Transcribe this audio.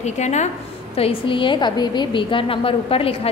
ठीक है ना। तो इसलिए कभी भी बिगर नंबर ऊपर लिखा।